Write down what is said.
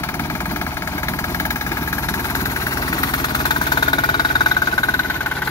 (no speech)